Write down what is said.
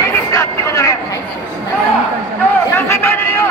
いですかってことで。